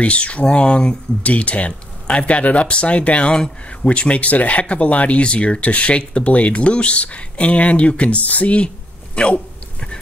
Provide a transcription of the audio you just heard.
Strong detent. I've got it upside down, which makes it a heck of a lot easier to shake the blade loose, and you can see, nope.